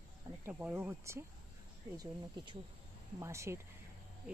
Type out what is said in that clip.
অনেকটা বড় হচ্ছে, এই জন্য কিছু বাঁশের।